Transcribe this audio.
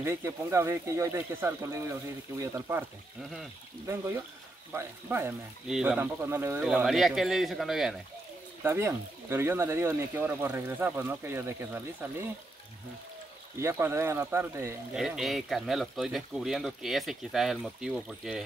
Sí, que ponga, ve que yo hay veces que salgo, le digo yo, sí, que voy a tal parte. Vengo yo, vaya, váyame. Y pero tampoco no le digo. ¿Y la María qué le dice cuando viene? Está bien, pero yo no le digo ni a qué hora voy a regresar, pues no, que yo de que salí, salí. Y ya cuando venga en la tarde, ya Carmelo, estoy descubriendo que ese quizás es el motivo porque